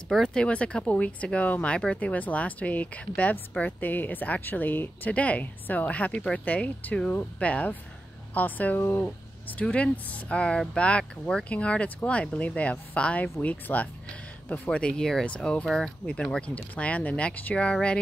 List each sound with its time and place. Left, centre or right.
0.1 s speech: centre